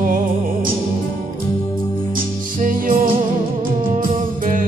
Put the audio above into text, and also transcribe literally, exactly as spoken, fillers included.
Señor.